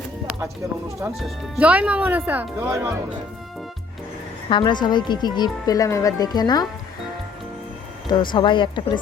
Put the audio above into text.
আজকের অনুষ্ঠান শেষ করছি। জয় মা মনসা। জয় মা মনসা। আমরা সবাই কী কী গিফট পেলাম এবার দেখে নাও। তো সবাই একটা করে।